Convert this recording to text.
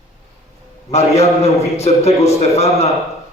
Mariannę Wincentego Stefana,